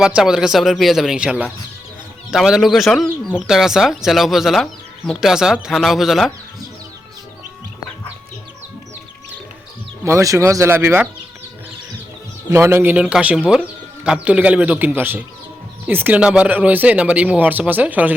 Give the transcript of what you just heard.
বাচ্চা আমাদের কাছে আপনারা পেয়ে যাবেন ইনশাল্লাহ। তো আমাদের লোকেশন মুক্তাগাছা জেলা উপজেলা, মুক্তাগাছা থানা উপজেলা, ময়মনসিংহ জেলা বিভাগ, ৯ নং ইউনিয়ন কাশিমপুর, গাবতলী গালিবের দক্ষিণ পাশে। স্ক্রিনে নাম্বার রয়েছে, এই নাম্বার ইমো হোয়াটসঅ্যাপ আছে, সরাসরি।